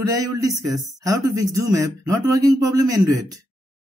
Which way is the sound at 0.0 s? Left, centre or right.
Right.